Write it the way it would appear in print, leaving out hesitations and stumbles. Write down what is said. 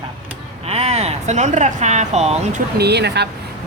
สนนราคาของชุดนี้นะครับ